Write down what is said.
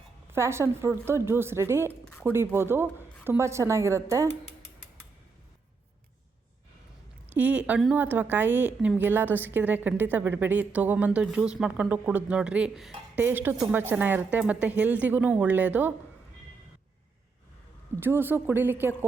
Fashion ಫ್ರೂಟ್ದು juice ready, ಕುಡಿಬೋದು, ತುಂಬ ಚೆನ್ನಾಗಿರುತ್ತೆ. ಈ ಹಣ್ಣು ಅಥವಾ ಕಾಯಿ ನಿಮಗೆಲ್ಲಾದರೂ ಸಿಕ್ಕಿದರೆ ಖಂಡಿತ ಬಿಡಬೇಡಿ, ತೊಗೊಂಬಂದು ಜ್ಯೂಸ್ ಮಾಡ್ಕೊಂಡು ಕುಡಿದು ನೋಡಿರಿ. ಟೇಸ್ಟು ತುಂಬ ಚೆನ್ನಾಗಿರುತ್ತೆ ಮತ್ತು ಹೆಲ್ತಿಗೂ ಒಳ್ಳೆಯದು. ಜ್ಯೂಸು ಕುಡಿಲಿಕ್ಕೆ.